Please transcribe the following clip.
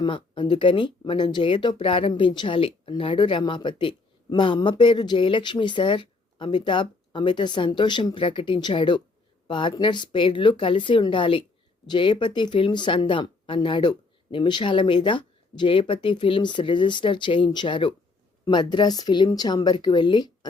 అందుకని మనం జయతో ప్రారంభించాలి అన్నాడు రమాపతి. మా అమ్మ పేరు జయలక్ష్మి సార్, అమితాబ్ అమిత సంతోషం ప్రకటించాడు. పార్ట్నర్స్ పేర్లు కలిసి ఉండాలి. జయపతి ఫిల్మ్స్ అందాం అన్నాడు. నిమిషాల మీద జయపతి ఫిల్మ్స్ రిజిస్టర్ చేయించారు. మద్రాస్ ఫిలిం ఛాంబర్కి వెళ్ళి.